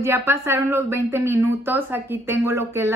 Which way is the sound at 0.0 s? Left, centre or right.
Centre.